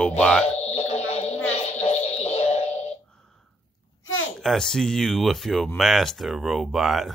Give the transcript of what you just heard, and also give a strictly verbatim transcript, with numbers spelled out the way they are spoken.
Robot. Become my master skill. Hey! I see you with your master robot.